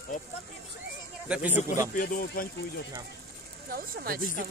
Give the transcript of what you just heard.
Дай пиздюку дам. Я думал, к Ваньку уйдет. Да лучше мальчикам.